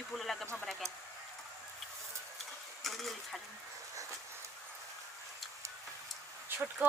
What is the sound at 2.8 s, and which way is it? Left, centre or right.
Speech, centre.